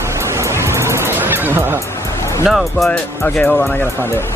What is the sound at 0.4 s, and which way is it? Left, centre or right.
Music, right.